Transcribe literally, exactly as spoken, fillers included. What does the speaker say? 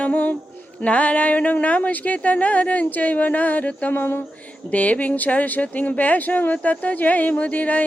নমো। নারায়ণং নমস্কৃত নরং চৈব নরোত্তমম দেবীং সরস্বতীং ব্যাসং তত জয় মুদিরায়।